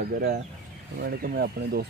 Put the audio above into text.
है। तो मैंने कहा मैं अपने दोस्त।